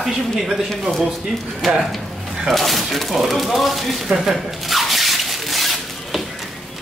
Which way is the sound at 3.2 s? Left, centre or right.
Centre.